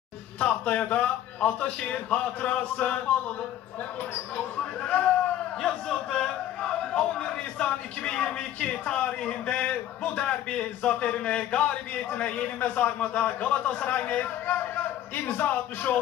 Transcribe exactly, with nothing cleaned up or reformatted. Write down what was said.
Tahtaya da Ataşehir hatırası yazıldı. on bir Nisan iki bin yirmi iki tarihinde bu derbi zaferine, galibiyetine yenilmez armada Galatasaray Nef imza atmış oldu.